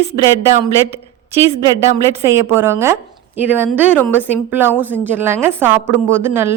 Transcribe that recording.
Cheese bread omelette செய்ய போகிறோங்க. இது வந்து ரொம்ப சிம்பிளாகவும் செஞ்சிடலாங்க. சாப்பிடும்போது நல்ல